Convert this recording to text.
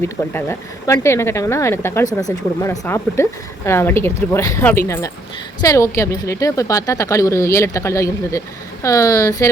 வீட்டுக்கு வந்துட்டாங்க. வந்துட்டு என்ன கேட்டாங்கன்னா, எனக்கு தக்காளி சாதம் செஞ்சு கொடுமா, நான் சாப்பிட்டு நான் வண்டிக்கு எடுத்துகிட்டு போகிறேன் அப்படின்னாங்க. சரி ஓகே அப்படின்னு சொல்லிட்டு போய் பார்த்தா தக்காளி ஒரு 7-8 தக்காளி தான் இருந்தது. சரி.